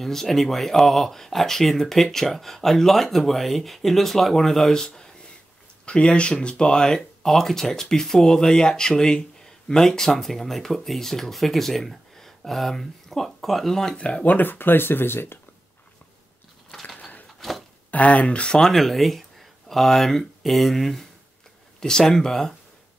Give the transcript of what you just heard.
Anyway, are actually in the picture. I like the way it looks like one of those creations by architects before they actually make something, and they put these little figures in. Quite like that. Wonderful place to visit. And finally, I'm in December.